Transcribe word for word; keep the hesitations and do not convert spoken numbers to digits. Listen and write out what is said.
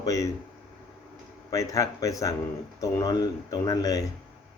ไป ไปทักไปสั่งตรงนั้นตรงนั้นเลย